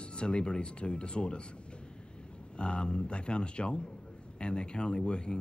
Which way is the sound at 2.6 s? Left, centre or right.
Left.